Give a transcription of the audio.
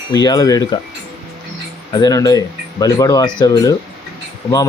ఉయ్యాల వేడుక. అదేనండి, బలిపాడు వాస్తవ్యులు ఉమా.